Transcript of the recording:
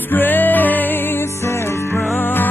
Grace has brought.